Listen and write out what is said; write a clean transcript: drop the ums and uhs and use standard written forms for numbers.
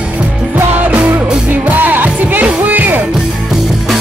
Воруй, убивай. А теперь вы!